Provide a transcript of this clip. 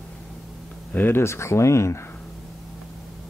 It is clean.